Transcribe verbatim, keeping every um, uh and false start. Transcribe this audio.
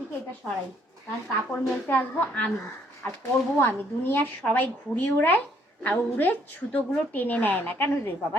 এটা সরাই, কারণ কাপড় মেলতে আসবো আমি আর পরবো আমি। দুনিয়ার সবাই ঘুড়ি উড়ায় আর উড়ে ছুতোগুলো টেনে নেয় না কেন রে বাবা?